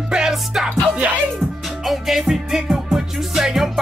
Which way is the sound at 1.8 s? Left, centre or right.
Centre.